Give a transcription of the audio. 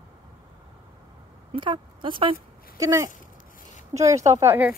Okay, that's fine. Good night. Enjoy yourself out here.